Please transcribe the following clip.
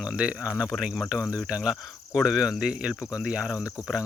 வந்து அன்னபூரணிக்கு மட்டும் வந்து விட்டாங்களா, கூடவே வந்து ஹெல்ப்புக்கு வந்து யாரை வந்து கூப்பிட்றாங்க.